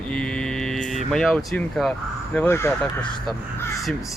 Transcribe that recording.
І моя оцінка невелика, також там 7,